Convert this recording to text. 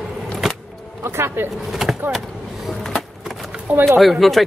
I'll cap it. Connor. Oh my god. Oh, not try.